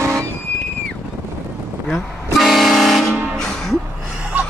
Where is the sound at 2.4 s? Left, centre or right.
Centre.